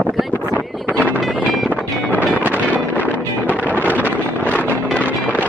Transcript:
God, it's really windy.